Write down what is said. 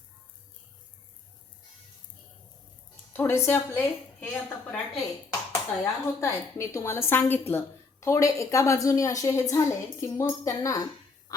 थोडेसे आपले हे आता पराठे तयार होत आहेत. मी तुम्हाला सांगितलं, थोडे एका बाजूने असे हे झाले की मग त्यांना.